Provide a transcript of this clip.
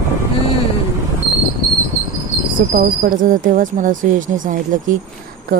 So पाऊस पडत होता तेव्हाच मला सुयशने सांगितलं की.